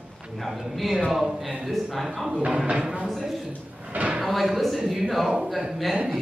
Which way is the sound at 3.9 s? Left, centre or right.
Right.